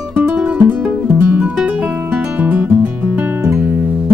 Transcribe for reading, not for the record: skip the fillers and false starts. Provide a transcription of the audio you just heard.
(no speech)